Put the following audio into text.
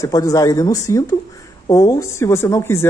Você pode usar ele no cinto, ou se você não quiser